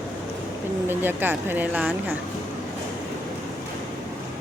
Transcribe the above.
เป็นบรรยากาศภายในร้านค่ะ